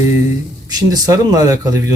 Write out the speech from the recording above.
Şimdi sarımla alakalı video.